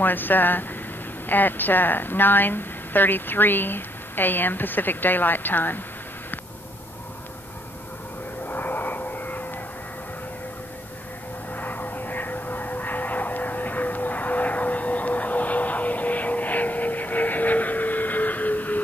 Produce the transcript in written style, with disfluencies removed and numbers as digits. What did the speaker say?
Was at 9:33 a.m. Pacific Daylight Time.